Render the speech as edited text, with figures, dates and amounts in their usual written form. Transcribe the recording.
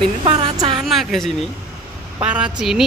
Ini paracana guys, ini paracini.